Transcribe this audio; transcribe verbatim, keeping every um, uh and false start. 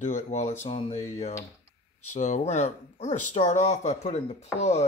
Do it while it's on the. Uh, so we're gonna we're gonna start off by putting the plug.